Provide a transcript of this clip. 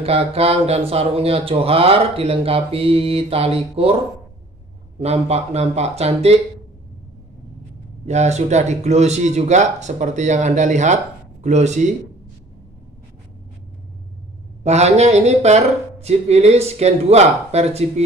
Gagang dan sarungnya johar, dilengkapi tali kur, nampak-nampak cantik. Ya, sudah di glossy juga seperti yang Anda lihat, glossy. Bahannya ini per Jeep Willys Gen 2, per Jeep.